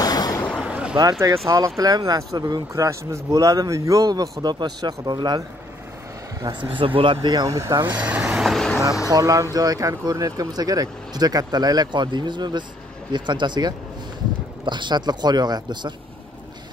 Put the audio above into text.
Barchaga sog'lik tilaymiz. Nasib bo'lsa bugun kurashimiz bo'ladimi, yo'qmi, Xudo poshsho, Xudo biladi. Nasib bo'lsa bo'ladi degan umiddamiz. Mana qorlarimiz yog'ayotgani ko'rinayotgan bo'lsa kerak. Juda katta laylak qor deymizmi biz dehqonchasiga? Dahshatli qor yog'yapti do'stlar.